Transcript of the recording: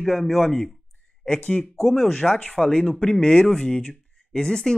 Meu amigo, é que, como eu já te falei no primeiro vídeo, existem